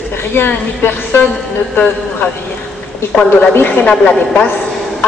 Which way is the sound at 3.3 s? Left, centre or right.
Left.